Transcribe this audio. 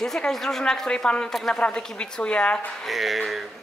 Jest jakaś drużyna, której pan tak naprawdę kibicuje?